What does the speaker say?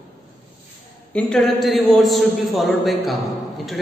Introductory words should be followed by comma.